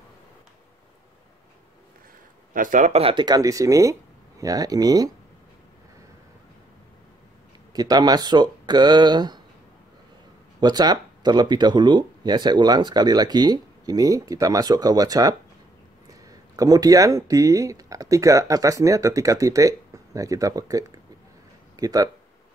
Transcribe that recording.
Nah, saudara perhatikan di sini, ya, ini kita masuk ke WhatsApp terlebih dahulu. Ya, saya ulang sekali lagi. Ini kita masuk ke WhatsApp. Kemudian di tiga atas ini ada tiga titik. Nah, kita.